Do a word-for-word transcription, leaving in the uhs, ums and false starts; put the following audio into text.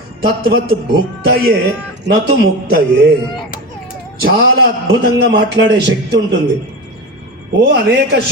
తత్వత్ భుక్తయే నతు ముక్తయే. చాలా అద్భుతంగా మాట్లాడే శక్తి ఉంటుంది. ఓ అనేక.